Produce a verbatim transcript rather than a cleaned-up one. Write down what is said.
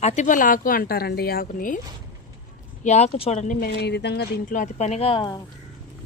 అతిబలాకు అంటారండి ఈ ఆకుని. ఈ ఆకు చూడండి, మేము ఈ విధంగా దీంట్లో అతి పనిగా.